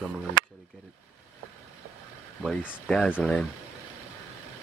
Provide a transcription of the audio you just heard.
I'm gonna try to get it. But it's dazzling.